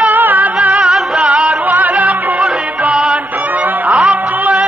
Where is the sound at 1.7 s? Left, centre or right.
Right.